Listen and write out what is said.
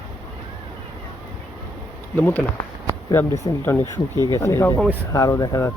Lumutena. গ্রামটি recently অনেক শুকিয়ে গেছে, আরও দেখা যাচ্ছে।